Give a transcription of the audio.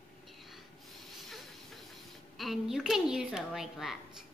And you can use it like that.